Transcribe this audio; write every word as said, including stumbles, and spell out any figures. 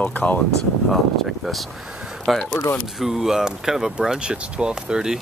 Collins. Oh, check this. All right, we're going to um, kind of a brunch. It's twelve thirty.